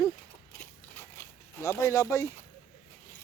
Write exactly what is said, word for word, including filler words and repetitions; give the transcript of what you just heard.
Labay, labay.